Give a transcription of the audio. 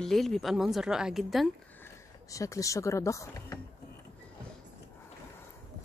بالليل بيبقى المنظر رائع جدا، شكل الشجرة ضخم.